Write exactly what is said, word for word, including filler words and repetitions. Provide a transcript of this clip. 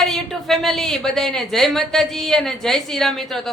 YouTube family, બધાને જય માતાજી અને જય શ્રી રામ મિત્રો. તો.